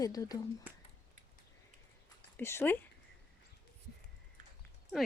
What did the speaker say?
Додому. Пішли? Ну,